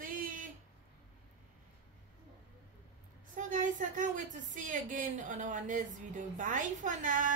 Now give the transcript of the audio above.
See? So guys, I can't wait to see you again on our next video. Bye for now.